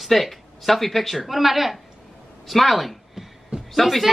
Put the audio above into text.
Stick. Selfie picture. What am I doing? Smiling. Selfie.